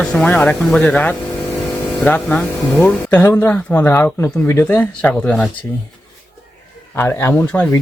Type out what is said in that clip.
সময়, আর এখন বাজে রাত, রাত না ভোর। তাহলে বন্ধুরা, তোমাদের আরও নতুন ভিডিওতে স্বাগত জানাচ্ছি। আর এমন সময়।